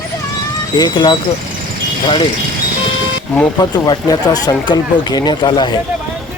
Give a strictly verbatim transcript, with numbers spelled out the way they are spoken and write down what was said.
एक लाख झाडे मोफत वाटण्याचा संकल्प घेण्यात आला आहे.